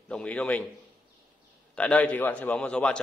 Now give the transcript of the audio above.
Đồng ý cho mình. Tại đây thì các bạn sẽ bấm vào dấu ba chấm.